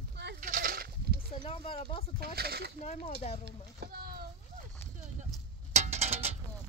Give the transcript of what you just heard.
سلام بر عباس پاک تکیف نای مادر رومه.